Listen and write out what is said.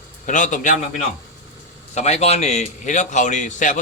ขนมต้มยำนะพี่น้อง สมัยก่อนนี่เฮ็ดกับข้าวนี่แซ่บบ่